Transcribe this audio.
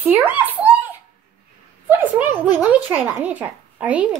Seriously? What is wrong? Wait, let me try that. I need to try it. Are you?